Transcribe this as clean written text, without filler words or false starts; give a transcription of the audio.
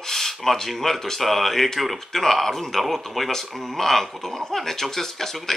まあ、じんわりとした影響力っていうのはあるんだろうと思います。まあ、子供の方はね、直接的にはそういうことは